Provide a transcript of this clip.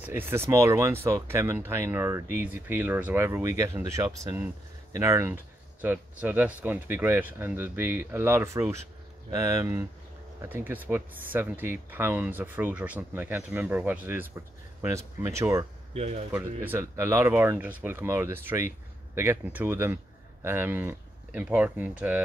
It's the smaller ones, so clementine or Daisy peelers or whatever we get in the shops in Ireland. So that's going to be great, and there'll be a lot of fruit. Yeah. I think it's about 70 pounds of fruit or something. I can't remember what it is, but when it's mature. Yeah. But it's a lot of oranges will come out of this tree. They're getting two of them. Important.